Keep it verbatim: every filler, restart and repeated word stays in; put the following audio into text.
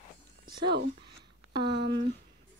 So, um,